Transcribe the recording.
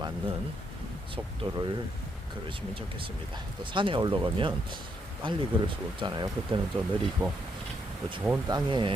맞는 속도를 걸으시면 좋겠습니다. 또 산에 올라가면 빨리 걸을 수가 없잖아요. 그때는 좀 느리고, 또 좋은 땅에.